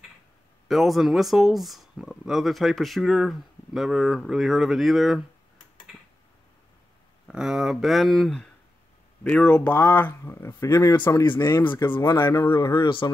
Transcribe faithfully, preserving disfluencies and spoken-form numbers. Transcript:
Bells and Whistles, another type of shooter. Never really heard of it either. Uh, Ben Ba. Forgive me with some of these names because one, I've never really heard of some.